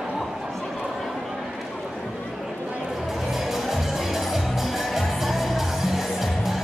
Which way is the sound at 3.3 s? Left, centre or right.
Centre.